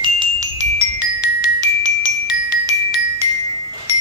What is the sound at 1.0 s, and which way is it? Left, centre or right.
Marimba, centre.